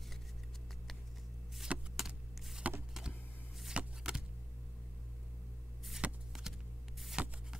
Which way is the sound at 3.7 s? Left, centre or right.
Centre.